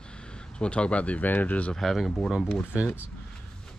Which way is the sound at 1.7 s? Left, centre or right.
Centre.